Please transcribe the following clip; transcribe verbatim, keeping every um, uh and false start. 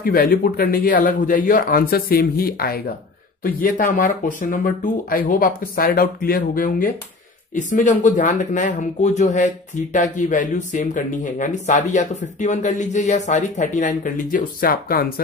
की value put करने की अलग हो जाएगी और आंसर सेम ही आएगा। तो ये था हमारा question number two. I hope आपके सारे डाउट क्लियर हो गए होंगे। इसमें जो हमको ध्यान रखना है, हमको जो है थीटा की वैल्यू सेम करनी है, यानी सारी या तो इक्यावन कर लीजिए या सारी उनतालीस कर लीजिए, उससे आपका आंसर।